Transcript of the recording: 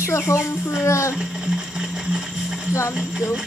A home for a zombie goat.